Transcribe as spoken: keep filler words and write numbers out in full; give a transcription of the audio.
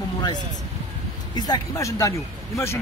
Memorize it. It's like, imagine Daniel. Imagine.